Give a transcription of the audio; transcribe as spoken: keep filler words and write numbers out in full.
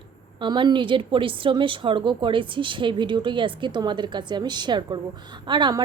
আমার নিজের পরিশ্রমে স্বর্গ করেছি, সেই ভিডিওটাই আজকে তোমাদের কাছে আমি শেয়ার করব। আর আমার।